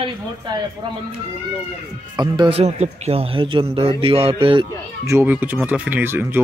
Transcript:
अंदर से मतलब क्या है जो अंदर दीवार पे जो भी कुछ मतलब फिनिशिंग जो।